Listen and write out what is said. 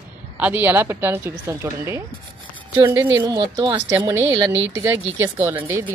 అది ఎలా పెట్టాలో చూపిస్తాను చూడండి. చూడండి, నేను మొత్తం ఆ స్టెమ్ని ఇలా నీట్గా గీకేసుకోవాలండి.